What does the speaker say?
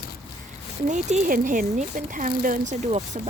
นี่ที่เห็นเห็นนี่เป็นทางเดินสะดวกสบ